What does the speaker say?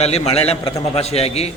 ಅಲ್ಲಿ ಮಲಯಾಳಂ ಪ್ರಥಮ ಭಾಷೆಯಾಗಿ.